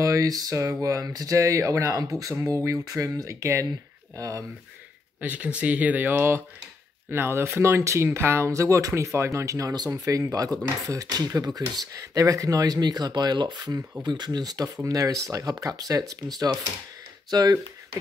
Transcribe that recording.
Guys, so today I went out and bought some more wheel trims again. As you can see, here they are. Now they're for £19. They were 25.99 or something, but I got them for cheaper because they recognise me because I buy a lot from wheel trims and stuff from there. It's like hubcap sets and stuff. So